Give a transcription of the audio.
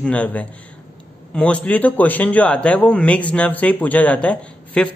Nerve है। Mostly तो question जो आता है वो मिक्स्ड नर्व से ही पूछा जाता है। फिफ्थ।